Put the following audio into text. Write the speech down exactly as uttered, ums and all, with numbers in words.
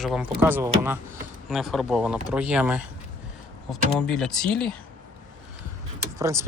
Вже вам показував, вона не фарбована. Проєми автомобіля цілі. В принципі,